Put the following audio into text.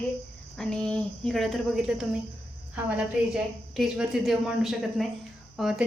आणि इकडं तर बघितलं तुम्ही, हा मला फ्रीज आहे. फ्रीजवरती देव मांडू शकत नाही. ते.